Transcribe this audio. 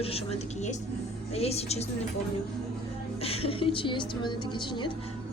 Що в мене такі є. А я, якщо чесно, не помню, чи є у мене такі, чи ні.